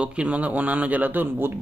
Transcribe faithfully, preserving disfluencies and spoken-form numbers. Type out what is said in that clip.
দক্ষিণবঙ্গের অন্যান্য জেলাতেও বুধ।